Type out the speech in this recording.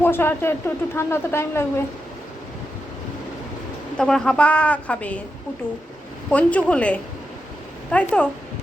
বসে আছে, একটু একটু ঠান্ডা হতে টাইম লাগবে। তারপর হাবা খাবে পুটু পঞ্চু হলে, তাই তো?